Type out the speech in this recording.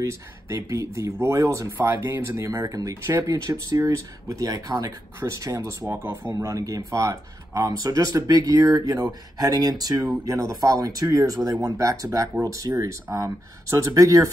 They beat the Royals in 5 games in the American League Championship Series with the iconic Chris Chambliss walk-off home run in Game 5. So just a big year, you know, heading into, you know, the following 2 years where they won back-to-back World Series. So it's a big year.